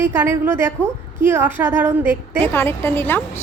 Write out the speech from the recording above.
এই কানেরগুলো দেখো কি অসাধারণ দেখতে। কানেরটা নিলাম।